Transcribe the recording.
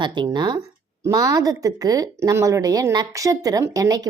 பார்த்தீங்கன்னா மாதத்துக்கு நம்மளுடைய நட்சத்திரம் என்னைக்கு